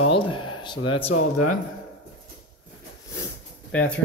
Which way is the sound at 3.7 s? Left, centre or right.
Centre.